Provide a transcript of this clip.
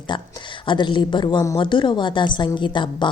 ಅದರಲ್ಲಿ ಬರುವ ಮಧುರವಾದ ಸಂಗೀತ.